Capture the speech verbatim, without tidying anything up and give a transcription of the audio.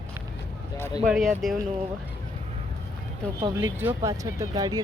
બળિયા દેવનું હવે તો પબ્લિક જો પાછળ તો ગાડીઓ.